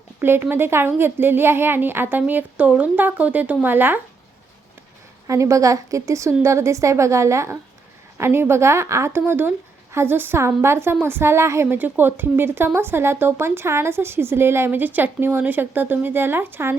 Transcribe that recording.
प्लेटमध्ये काढून घेतलेली आहे आणि आता मी एक तोडून दाखवते तुम्हाला. आणि बघा किती सुंदर दिसतंय बघायला. आणि बघा आतमधून हा जो सांबारचा मसाला आहे म्हणजे कोथिंबीरचा मसाला तो पण छान असा शिजलेला आहे, म्हणजे चटणी म्हणू शकता तुम्ही त्याला, छान.